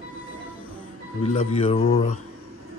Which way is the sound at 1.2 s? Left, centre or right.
Centre.